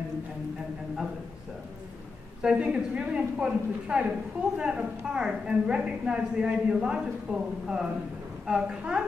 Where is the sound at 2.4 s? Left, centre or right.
Centre.